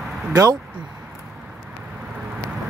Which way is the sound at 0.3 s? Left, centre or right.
Right.